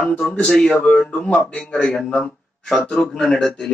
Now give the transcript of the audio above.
தொண்டு செய்ய வேண்டும் அப்படிங்கிற எண்ணம் சத்ருக்னனிடத்திலே.